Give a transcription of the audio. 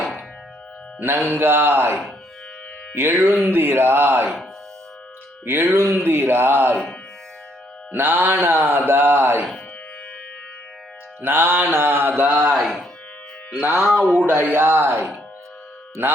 நங்காய் எழுந்திராய் எழுந்திராய் நாணாதாய் நாணாதாய் நாவுடையாய்.